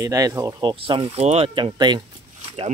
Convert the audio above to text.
Thì đây thuộc sông của Trần Tiền.